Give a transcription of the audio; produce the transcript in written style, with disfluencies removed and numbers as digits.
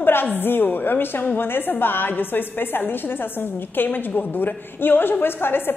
Brasil! Eu me chamo Vanessa Baad, eu sou especialista nesse assunto de queima de gordura e hoje eu vou esclarecer